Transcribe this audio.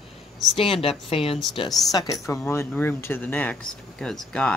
stand-up fans to suck it from one room to the next, because God.